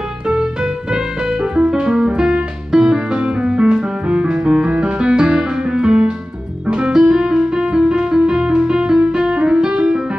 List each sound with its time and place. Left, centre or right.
0.9 s music: right